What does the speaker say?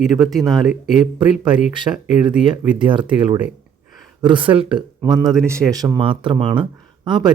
24 April പരീക്ഷ എഴുതിയ വിദ്യാർത്ഥികളുടെ റിസൾട്ട് വന്നതിന് ശേഷം മാത്രമാണ് ആ.